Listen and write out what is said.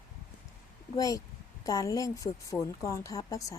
ด้วยการเร่งฝึกฝนกองทัพรักษา